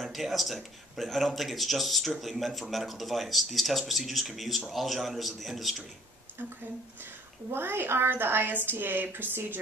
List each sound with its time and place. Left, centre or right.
0.0 s speech: centre
7.5 s a woman's voice: right